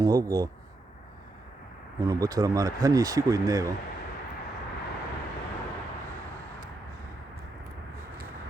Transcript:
하고 오늘 모처럼 만에 편히 쉬고 있네요.